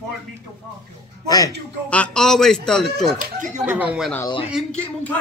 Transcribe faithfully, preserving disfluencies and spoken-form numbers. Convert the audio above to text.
Hey, I always tell the truth, even when I lie. Get him, get him on.